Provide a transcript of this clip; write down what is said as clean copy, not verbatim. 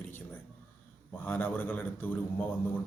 ഇരിക്കുന്നത്. മഹാനവറുകളെടുത്ത് ഒരു ഉമ്മ വന്നുകൊണ്ട്.